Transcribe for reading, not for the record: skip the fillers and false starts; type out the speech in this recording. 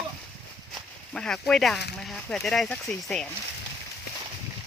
มาหากล้วยด่างนะคะเผื่อจะได้สัก400,000